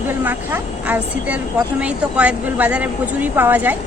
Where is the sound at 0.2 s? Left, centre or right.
Centre.